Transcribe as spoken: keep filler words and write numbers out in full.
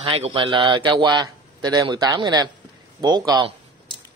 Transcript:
Hai cục này là Kawa tê đê mười tám nha anh em, bố còn.